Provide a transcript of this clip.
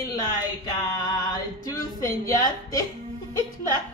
Like juice and yate.